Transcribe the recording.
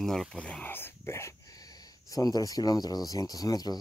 No lo podemos ver. Son 3 kilómetros 200 metros.